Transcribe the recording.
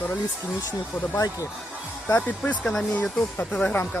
Королівські нічні вподобайки та підписка на мій YouTube та телеграм-канал.